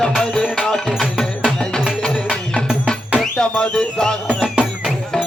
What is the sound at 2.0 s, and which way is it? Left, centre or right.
Music, centre.